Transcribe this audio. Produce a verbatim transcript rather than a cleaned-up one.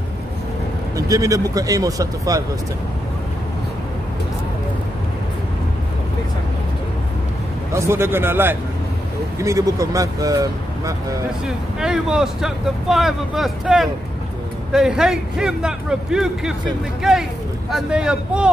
And give me the book of Amos chapter five verse ten. That's what they're gonna like, man. Give me the book of Matthew. Uh, Matt, uh, This is Amos chapter five and verse ten. They hate him that rebuketh in the gate, and they abhor.